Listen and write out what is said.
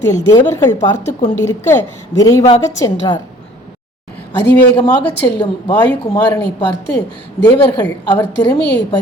தேவர்கள் பார்த்து கொண்டிருக்க விரைவாகச் சென்றார். அதிவேகமாக செல்லும் வாயுகுமாரனை பார்த்து தேவர்கள் அவர் திறமையை